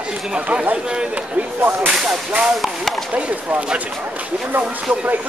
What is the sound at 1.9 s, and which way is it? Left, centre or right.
Whip, centre.